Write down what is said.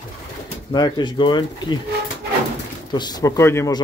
Na jakieś gołębki to spokojnie można.